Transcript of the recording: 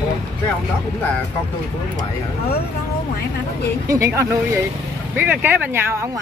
Cái ông đó cũng là con nuôi của ông ngoại hả? Ừ, con nuôi ngoại mà có gì. Vậy con nuôi gì? Biết là kế bên nhà ông.